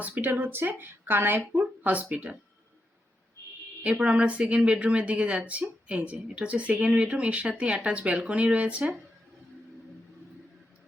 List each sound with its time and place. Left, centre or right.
0.0 s a woman's voice: right
3.8 s speech: right